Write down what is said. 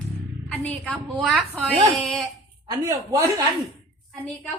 อันนี้ก็ผัวคอย อันนี้ก็ผัวคือกัน อันนี้ก็